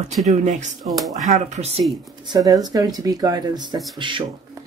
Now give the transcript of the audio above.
to do next or how to proceed. So there's going to be guidance, that's for sure.